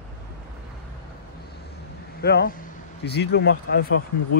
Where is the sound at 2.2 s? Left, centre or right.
Left.